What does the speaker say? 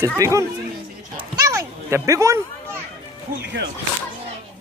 This big one? That one. The big one? Holy cow.